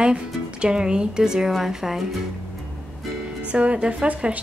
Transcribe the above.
9th January 2015. So the first question.